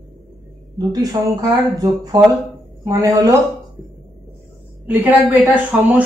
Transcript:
দুটি সংখ্যার যোগফল মানে হলো, লিখে রাখবে এটা।